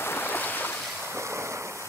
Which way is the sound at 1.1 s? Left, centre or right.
Right.